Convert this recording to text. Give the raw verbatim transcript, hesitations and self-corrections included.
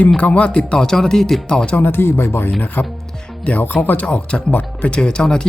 พิมพ์คำว่าติดต่อเจ้าหน้าที่ติดต่อเจ้าหน้าที่บ่อยๆนะครับ เดี๋ยวเขาก็จะออกจากบอทไปเจอเจ้าหน้าที่